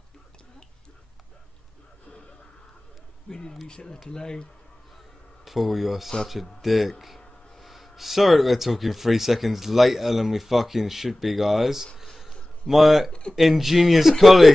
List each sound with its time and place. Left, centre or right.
3.3 s speech: centre
5.4 s speech: centre